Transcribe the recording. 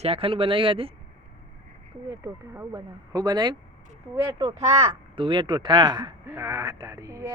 શાખાનું બનાવ્યું આજે? તુવેર ટોઠા આવું બનાવ. શું બનાવ્યું? તુવેર ટોઠા. તુવેર ટોઠા. હા તારી.